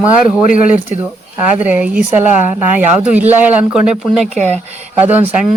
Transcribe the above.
ಸುಮಾರು ಹೋರಿಗಳಿರ್ತಿದ್ವು. ಆದ್ರೆ ಈ ಸಲ ನಾ ಯಾವುದು ಇಲ್ಲ ಹೇಳಿ ಅನ್ಕೊಂಡೆ, ಪುಣ್ಯಕ್ಕೆ ಅದೊಂದು ಸಣ್ಣ.